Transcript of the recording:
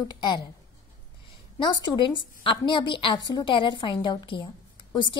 Error. Now students, आपने अभी absolute error find out किया, उसके।